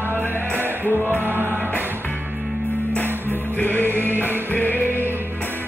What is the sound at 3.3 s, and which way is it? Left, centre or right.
Music, left.